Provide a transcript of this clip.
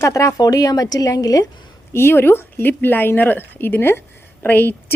അത്ര അഫോർഡ് ചെയ്യാൻ പറ്റില്ലെങ്കിൽ ഈ ഒരു ലിപ് ലൈനർ ഇതിന് റേറ്റ്.